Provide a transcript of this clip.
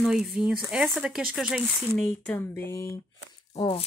Noivinhos. Essa daqui acho que eu já ensinei também, ó.